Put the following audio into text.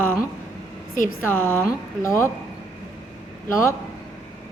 12 ลบ ลบ